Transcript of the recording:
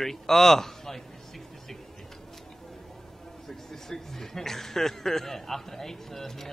Oh. It's like 60-60. 60-60. Yeah, after 8, he